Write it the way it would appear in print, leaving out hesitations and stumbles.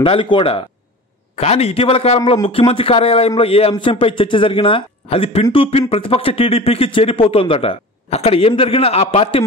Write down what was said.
ఉండాలి కూడా. కానీ ఇటీవల కాలంలో ముఖ్యమంత్రి కార్యాలయంలో ఏ అంశంపై చర్చ జరిగినా అది pin to pin ప్రతిపక్ష టీడీపీకి చేరిపోతోందట. అక్కడ ఏం జరిగినా ఆ పార్టీ.